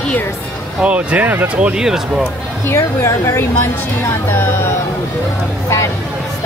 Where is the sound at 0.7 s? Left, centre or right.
Centre.